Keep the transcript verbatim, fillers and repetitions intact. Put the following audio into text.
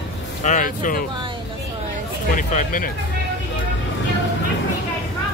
All right, so line, that's why. twenty-five minutes.